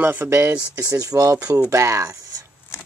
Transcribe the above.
Forbids is his whirlpool bath.